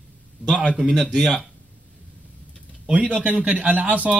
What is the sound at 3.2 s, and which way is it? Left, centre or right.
Speech, right.